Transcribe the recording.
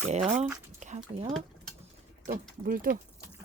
이렇게 하고요. 또 물도.